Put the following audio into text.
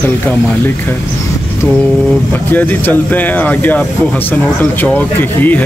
Hotel का मालिक है। तो बकिया जी चलते हैं आगे, आपको हसन होटल चौक ही है।